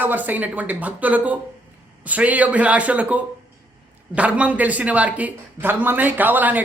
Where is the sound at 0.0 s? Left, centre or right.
Right.